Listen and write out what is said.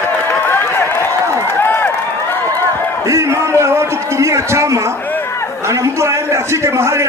Hii mambo ya watu kutumia chama, ana mtu aende afike mahali.